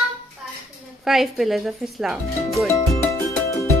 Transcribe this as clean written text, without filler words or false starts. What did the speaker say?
Five pillars of Islam. Good.